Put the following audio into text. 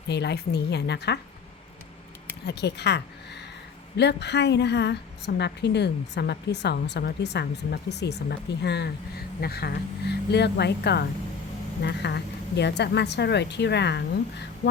ในไลฟ์นี้นะคะ โอเคค่ะ เลือกไพ่นะคะสำรับที่ 1สำรับที่ 2สำรับที่ 3สำรับที่ 4สำรับที่ 5 นะคะ เลือกไว้ก่อนนะคะ เดี๋ยวจะมาเฉลยที่หลัง